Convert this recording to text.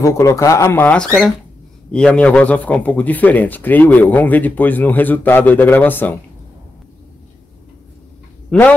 Vou colocar a máscara e a minha voz vai ficar um pouco diferente, creio eu. Vamos ver depois no resultado aí da gravação. Não.